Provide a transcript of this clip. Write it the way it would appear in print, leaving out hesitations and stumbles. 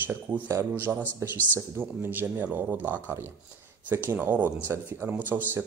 يشاركوا ويفعلوا الجرس باش يستافدوا من جميع العروض العقارية. فكاين عروض نتاع الفئة المتوسطة.